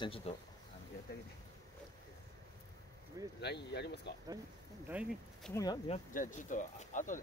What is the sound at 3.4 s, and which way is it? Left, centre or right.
Speech, left.